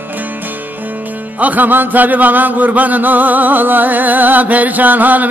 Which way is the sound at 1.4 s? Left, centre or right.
Right.